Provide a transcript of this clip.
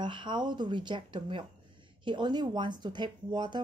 How to reject the milk. He only wants to take water.